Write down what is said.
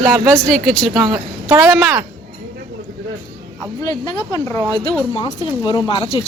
Lovers டேக்கு வச்சிருக்காங்க. தொடாதம்மா. அவ்வளோ என்னங்க பண்ணுறோம்? இது ஒரு மாதத்துக்கு எனக்கு வரும். அரைச்சி.